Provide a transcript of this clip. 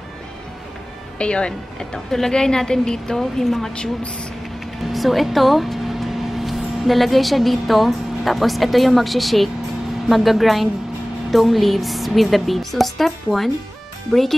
Ayun, ito. So, lagay natin dito yung mga tubes. So, ito, lalagay siya dito. Tapos, ito yung mag-shake, mag-grind tong leaves with the bead. So, step 1, breaking.